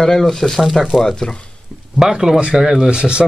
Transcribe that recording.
Mascarello 64. Bartolo Mascarello del